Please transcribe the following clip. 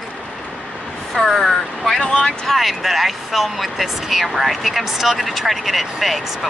For quite a long time that I film with this camera. I think I'm still going to try to get it fixed, but